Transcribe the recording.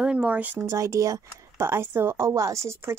Owen Morrison's idea, but I thought, oh wow, this is pretty.